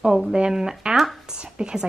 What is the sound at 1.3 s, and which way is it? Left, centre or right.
Speech, centre.